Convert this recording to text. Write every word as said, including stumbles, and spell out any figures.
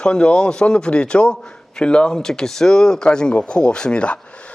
천정 썬루프도 있죠. 필라 흠집기스 까진 거 콕 없습니다.